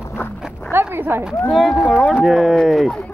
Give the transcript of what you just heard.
Lepiej. Yay!